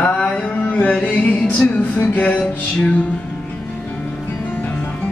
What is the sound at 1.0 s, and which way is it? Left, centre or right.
Music, left.